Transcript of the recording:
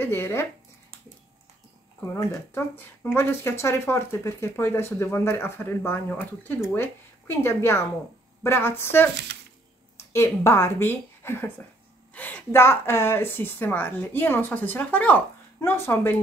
Vedere, come non detto, non voglio schiacciare forte perché poi adesso devo andare a fare il bagno a tutte e due. Quindi abbiamo Bratz e Barbie da sistemarle. Io non so se ce la farò, non so.